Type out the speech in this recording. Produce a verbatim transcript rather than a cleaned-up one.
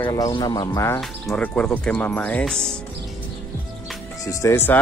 Regalado una mamá, no recuerdo qué mamá es. Si ustedes saben.